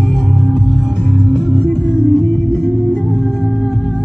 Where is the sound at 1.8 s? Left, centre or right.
Left.